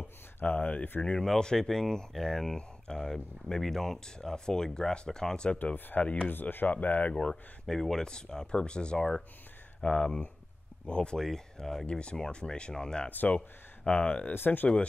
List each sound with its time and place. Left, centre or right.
0.0 s a sound: left
1.4 s speech: centre
5.9 s speech: left
6.7 s speech: left
7.6 s speech: centre; by 11.1 s left
11.1 s speech: centre
11.8 s speech: left
13.1 s speech: left
13.8 s speech: left
14.3 s speech: left